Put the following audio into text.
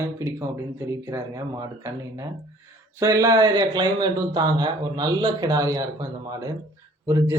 பிடிக்கும் அப்படின்னு தெரிவிக்கிறாருங்க மாடு கண்ணின. ஸோ எல்லா ஏரியா கிளைமேட்டும் தாங்க. ஒரு நல்ல கிடாரியாக இருக்கும் இந்த மாடு. ஒரு.